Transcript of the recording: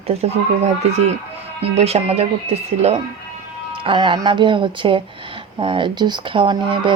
ফুপু ভাতিজি বৈশা মজা করতেছিল। আর নাবিহা হচ্ছে জুস খাওয়া নিয়ে।